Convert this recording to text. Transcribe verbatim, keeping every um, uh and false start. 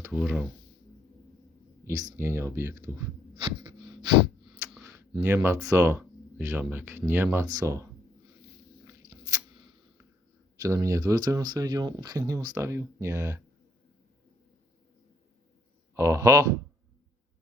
Naturą istnienia obiektów. Nie ma co, ziomek, nie ma co. Czy na miniaturce bym sobie ją chętnie ustawił? Nie. Oho!